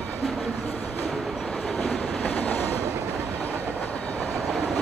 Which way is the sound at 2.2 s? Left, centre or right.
Left.